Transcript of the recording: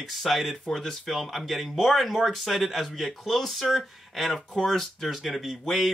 Excited for this film. I'm getting more and more excited as we get closer, and of course there's going to be way